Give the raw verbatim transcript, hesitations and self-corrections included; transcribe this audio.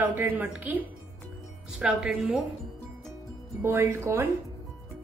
Sprouted matki, sprouted moong, boiled corn.